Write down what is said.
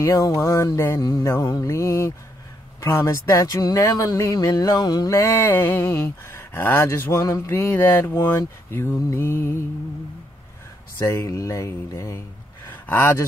Your one and only. Promise that you never leave me lonely. I just wanna be that one you need. Say, lady, I just